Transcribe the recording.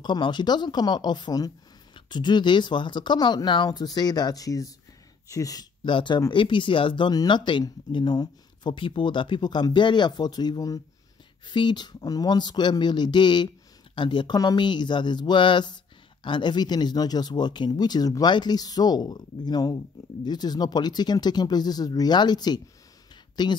Come out. She doesn't come out often to do this. For her to come out now to say that APC has done nothing for people, that people can barely afford to even feed on one square meal a day, and the economy is at its worst, and everything is not just working, which is rightly so. This is not politicking taking place. This is reality. Things